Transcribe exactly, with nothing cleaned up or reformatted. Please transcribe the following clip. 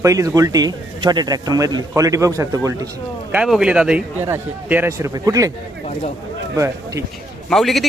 पहिलीच गोल्टी छोट्या ट्रॅक्टरमधली. क्वालिटी बघू शकता गोल्टीची. काय भाव गेली दादा ही? तेराशे. तेराशे रुपये. कुठले? पारगाव. बर, ठीक आहे. माऊली किती?